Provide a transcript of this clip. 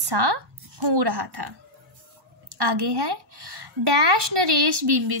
सा हो रहा था। आगे है डैश नरेश बिंबी।